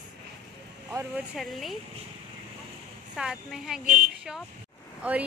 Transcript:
और वो छलनी, साथ में है गिफ्ट शॉप। और।